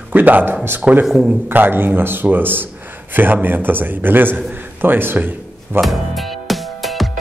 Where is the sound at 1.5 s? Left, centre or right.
Right.